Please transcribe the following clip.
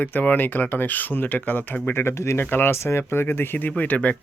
দেখতে পারেন এই কালারটা অনেক সুন্দর একটা কালার থাকবে। এটা দুই তিনটা কালার আছে, আমি আপনাদেরকে দেখিয়ে দিব। এটা ব্যাক।